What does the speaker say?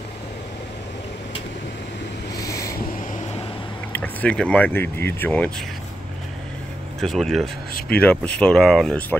I think it might need U-joints, because when you speed up and slow down, there's